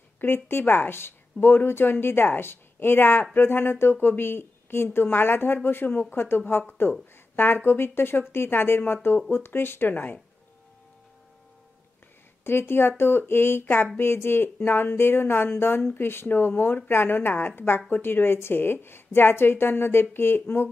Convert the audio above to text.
কৃত্তিবাস, বড়ু চণ্ডীদাস এরা প্রধানত কবি, কিন্তু মালাধর বসু মুখ্যত ভক্ত। তাঁর কবিত্ব শক্তি তাঁদের মতো উৎকৃষ্ট নয়। তৃতীয়ত, এই কাব্যে যে নন্দেরও নন্দন কৃষ্ণ মোর প্রাণনাথ বাক্যটি রয়েছে, যা চৈতন্যদেবকে মুগ্ধ।